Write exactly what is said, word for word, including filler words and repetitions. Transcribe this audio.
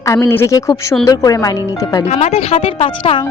আমি নিজেকে খুব সুন্দর করে মানিয়ে নিতে পারি। আমাদের হাতের পাঁচটা।